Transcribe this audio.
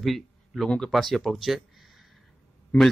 सभी लोगों के पास यह पहुंचे।